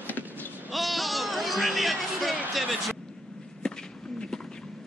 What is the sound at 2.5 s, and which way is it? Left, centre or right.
Speech, centre.